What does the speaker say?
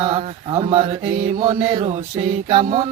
আমার এই মনেরও সেই কামনা।